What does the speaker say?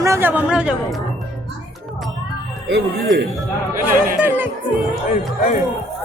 আমরাও যাবো, আমরাও যাবো। এই বুঝলি। সুন্দর লাগছে। এই।